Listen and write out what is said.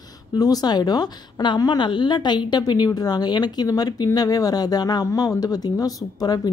Loose ஆகிடும். ஆனால் அம்மா நல்லா டைட்டாக பின்னி விட்டுருவாங்க. எனக்கு இந்த மாதிரி பின்னவே வராது. ஆனால் அம்மா வந்து பார்த்திங்கன்னா சூப்பராக பின்னி.